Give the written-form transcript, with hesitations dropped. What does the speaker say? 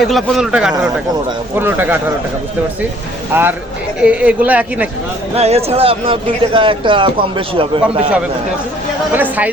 এগুলো 15 টাকা 18 টাকা, 15 টাকা। 15 টাকা 18 টাকা, বুঝতে পারছি। আর এগুলো একই নাকি? না, এছাড়া আপনার 2 টাকা একটা কম বেশি হবে। কম বেশি হবে, বুঝতে পারছি। মানে সাইজ।